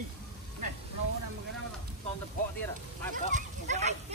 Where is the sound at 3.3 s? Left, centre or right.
Right.